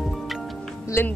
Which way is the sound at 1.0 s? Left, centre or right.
Centre.